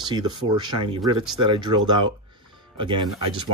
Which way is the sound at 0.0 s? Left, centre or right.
Centre.